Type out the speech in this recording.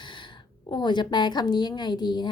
โอ้โห จะแปลคำนี้ยังไงดีนะ